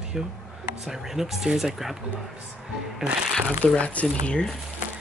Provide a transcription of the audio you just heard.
So I ran upstairs, I grabbed gloves, and I have the rats in here.